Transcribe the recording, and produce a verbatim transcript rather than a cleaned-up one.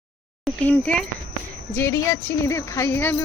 তিনটে জেরি আর চিনিদের খাইয়ে আমি।